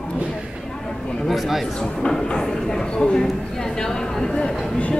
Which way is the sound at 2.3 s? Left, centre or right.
Centre.